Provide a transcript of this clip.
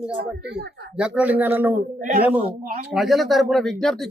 కాబట్టి జక్కుల లింగన్నను మేము ప్రజల తరపున విజ్ఞప్తి.